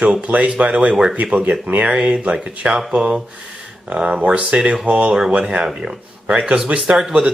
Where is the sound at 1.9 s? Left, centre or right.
Right.